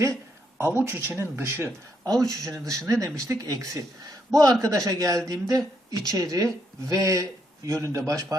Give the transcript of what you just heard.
Avuç içinin dışı. Avuç içinin dışı ne demiştik? Eksi. Bu arkadaşa geldiğimde içeri V yönünde baş